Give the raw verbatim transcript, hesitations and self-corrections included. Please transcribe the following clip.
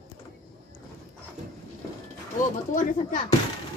Oh, matuwa na sad ka.